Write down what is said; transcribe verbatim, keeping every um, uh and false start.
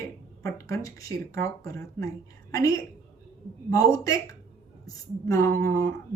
पटकन शिरकाव करत नाही. आणि बहुतेक.